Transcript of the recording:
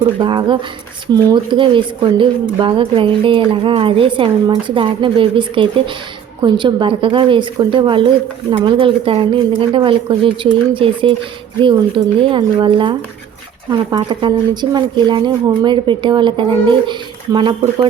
బాగా స్మూత్గా వేసుకోండి, బాగా గ్రైండ్ అయ్యేలాగా. అదే 7 మంత్స్ దాటిన బేబీస్కి అయితే కొంచెం బరకగా వేసుకుంటే వాళ్ళు నమలగలుగుతారండి. ఎందుకంటే వాళ్ళకి కొంచెం చూయింగ్ చేసేది ఉంటుంది. అందువల్ల మన పాతకాలం నుంచి మనకి ఇలానే హోమ్ మేడ్ పెట్టేవాళ్ళు కదండి. మనప్పుడు కూడా.